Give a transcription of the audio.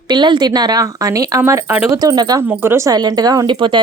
పిల్లలు తిన్నారా అని అమర్ అడుగుతుండగా ముగ్గురు సైలెంట్గా ఉండిపోతారు.